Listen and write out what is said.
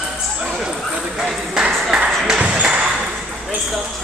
Kada kažete.